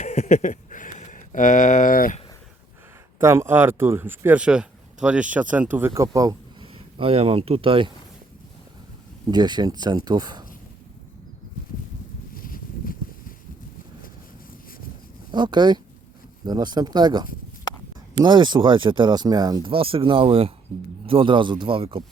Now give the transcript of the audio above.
Tam Artur już pierwsze 20 centów wykopał, a ja mam tutaj 10 centów. Ok, do następnego. No i słuchajcie, teraz miałem dwa sygnały, od razu dwa wykopałem.